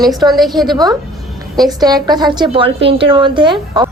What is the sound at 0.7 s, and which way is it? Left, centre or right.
A woman's voice, centre.